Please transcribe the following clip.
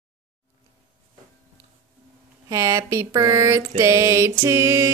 Happy birthday to